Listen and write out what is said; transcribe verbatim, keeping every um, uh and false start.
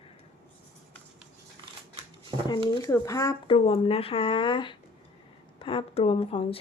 อันนี้คือภาพรวมนะคะ ภาพรวมของ